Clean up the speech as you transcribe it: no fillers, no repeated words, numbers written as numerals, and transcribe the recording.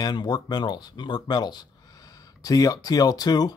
And Work Minerals, Work Metals. TL2.